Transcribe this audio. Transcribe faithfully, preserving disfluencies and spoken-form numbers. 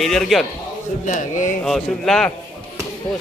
Failure gyud. Sudla lagi. Oh, sudla.